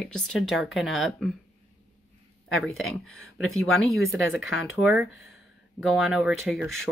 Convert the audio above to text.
Just to darken up everything. But if you want to use it as a contour, go on over to your